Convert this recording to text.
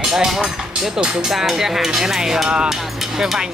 Đây, tiếp tục chúng ta sẽ hàn cái này, cái vành.